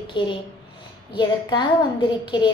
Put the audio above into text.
எதற்காக வந்திருக்கிறேன்?